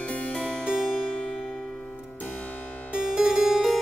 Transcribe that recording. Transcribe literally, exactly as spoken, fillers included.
(no speech)